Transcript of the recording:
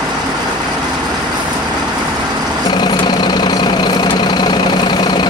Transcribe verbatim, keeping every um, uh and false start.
(no speech)